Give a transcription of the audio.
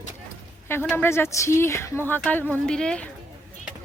এখন আমরা যাচ্ছি মহাকাল মন্দিরে।